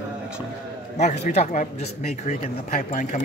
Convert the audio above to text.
Next year. Marcus, we talked about just Maycreek and the pipeline coming.